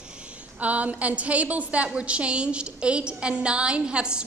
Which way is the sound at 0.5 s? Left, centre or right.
Right.